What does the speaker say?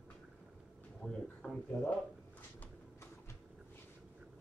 We're going to crank that up.